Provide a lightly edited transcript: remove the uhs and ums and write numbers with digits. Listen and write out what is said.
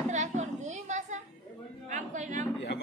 રાખવાનું જોયું માસા, આમ કરીને આમ.